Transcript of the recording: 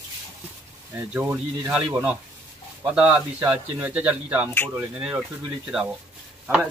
ဂျုံဒီအနေထားလေးပေါ့နော်။ဝတ်သားအတိရှာကျင်ွယ်ကြက်ကြက်လီတာမဟုတ်တော့လေနည်းနည်းတော့ထွေးထွေးလေးဖြစ်တာပေါ့။ဒါပေမဲ့